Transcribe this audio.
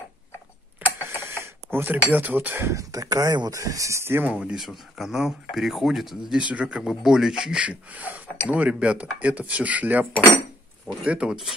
Вот, ребят, вот такая вот система. Вот здесь вот канал переходит. Здесь уже как бы более чище. Но, ребята, это все шляпа. Вот это вот все.